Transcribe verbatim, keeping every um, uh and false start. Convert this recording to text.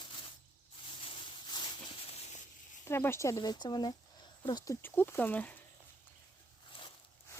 Треба ще дивитися, вони ростуть купками.